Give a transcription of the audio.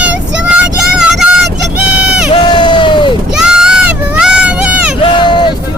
शिवाजी महाराज की जय! जय भवानी! जय.